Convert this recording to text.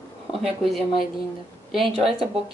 Olha a coisinha mais linda. Gente, olha essa boquinha.